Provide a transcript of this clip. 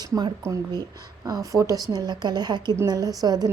ಮಾಡ್ಕೊಂಡ್ವಿ. ಫೋಟೋಸ್ನೆಲ್ಲ ಕಲೆ ಹಾಕಿದ್ನಲ್ಲ, ಸೊ ಅದನ್ನು.